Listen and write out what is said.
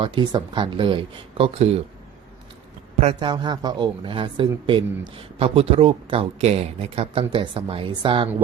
ที่สำคัญเลยก็คือ พระเจ้าห้าพระองค์นะฮะซึ่งเป็นพระพุทธรูปเก่าแก่นะครับ ตั้งแต่สมัยสร้าง